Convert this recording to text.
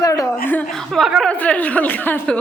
ఒక రోజు 2 రోజులు కాదు.